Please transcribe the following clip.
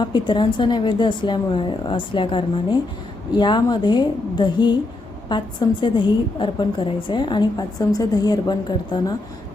हा पितरांचा नैवेद्य असल्याकारणाने यामध्ये दही 5 चमचे दही अर्पण करायचं आहे आणि 5 चमचे दही अर्पण करताना.